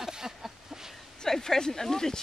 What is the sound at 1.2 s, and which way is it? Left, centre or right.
Speech, centre.